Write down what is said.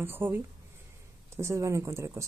Hobby. Entonces van a encontrar cosas.